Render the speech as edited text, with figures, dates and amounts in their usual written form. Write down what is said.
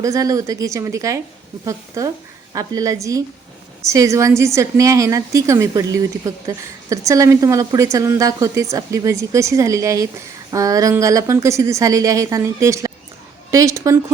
झालं होतं की ह्याच्यामध्ये काय फक्त आपल्याला जी शेजवान जी चटणी आहे ना ती कमी पडली होती फक्त. तर चला मी तुम्हाला पुढे चालून दाखवतेच आपली भजी कशी झालेली आहेत, रंगाला पण कशी झालेली आहेत आणि टेस्ट पण खूप.